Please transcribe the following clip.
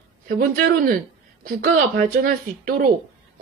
세 번째로는 국가가 발전할 수 있도록.